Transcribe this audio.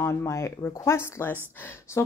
On my request list. So.